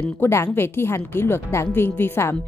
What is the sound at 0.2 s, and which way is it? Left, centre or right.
A woman's voice, left.